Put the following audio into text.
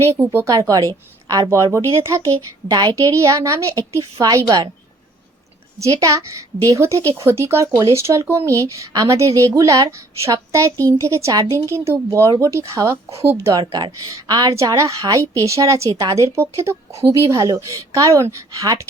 উপকার করে। আর বরবটিতে থাকে ডায়েটেরিয়া নামে একটি ফাইবার, যেটা দেহ থেকে ক্ষতিকর কোলেস্ট্রল কমিয়ে আমাদের রেগুলার সপ্তাহে 3 থেকে 4 দিন কিন্তু বরবটি খাওয়া খুব দরকার। আর যারা হাই প্রেশার আছে তাদের পক্ষে তো খুবই ভালো, কারণ হার্ট।